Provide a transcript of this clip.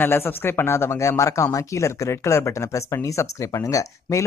Subscribe பண்ணாதவங்க மறக்காம கீழ இருக்க ரெட் கலர் பட்டனை பிரஸ் பண்ணி சப்ஸ்கிரைப் பண்ணுங்க. மேலும்.